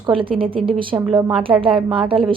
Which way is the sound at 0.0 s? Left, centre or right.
Right.